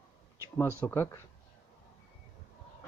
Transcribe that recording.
Çıkmaz Sokak.